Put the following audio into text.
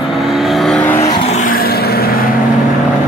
(no speech)